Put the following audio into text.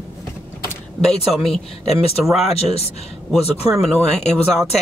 Bay told me that Mr. Rogers was a criminal and was all